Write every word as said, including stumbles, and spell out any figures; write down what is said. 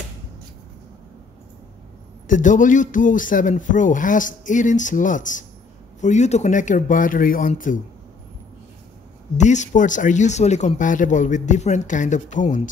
The W two oh seven Pro has eighteen slots for you to connect your battery onto. These ports are usually compatible with different kind of phones.